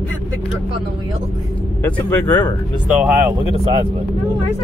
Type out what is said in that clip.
The grip on the wheel. It's a big river. This is the Ohio. Look at the size of it. No, why is